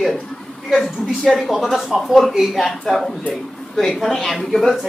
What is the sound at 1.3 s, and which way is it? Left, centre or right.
A woman's voice, centre.